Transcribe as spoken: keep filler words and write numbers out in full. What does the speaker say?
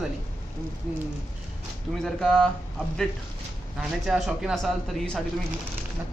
झाली. तुम- तुम्ही जर का अपडेट राहण्याच्या शौकीन असाल तर ही साडी तुम्ही.